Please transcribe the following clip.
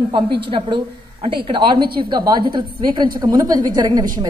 పంపించినప్పుడు, అంటే ఇక్కడ ఆర్మీ చీఫ్ గా బాధ్యతలు స్వీకరించక మునుపు జరిగిన విషయం.